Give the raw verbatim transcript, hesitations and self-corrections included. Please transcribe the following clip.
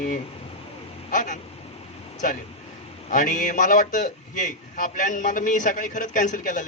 हा ना, चालेल. आणि मला वाटतं हे हा प्लॅन मला मी सकाळी खरंच कॅन्सल केला.